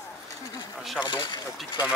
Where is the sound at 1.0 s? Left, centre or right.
Left.